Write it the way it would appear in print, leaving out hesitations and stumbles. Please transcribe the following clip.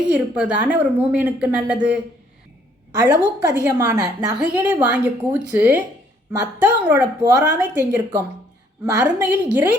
இருப்பதுதானே ஒரு மூமினுக்கு நல்லது. அளவுக்கு அதிகமான நகைகளை வாங்கி கூச்சு மற்றவங்களோட போராமை தெங்கிருக்கும். மறுமையில் இறை.